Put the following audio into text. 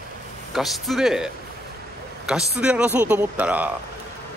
画質でやらそうと思ったら。